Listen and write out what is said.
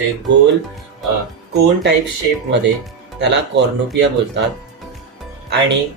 गोल कोन type शेपमध्ये, त्याला कॉर्नोपिया बोलतात. आणि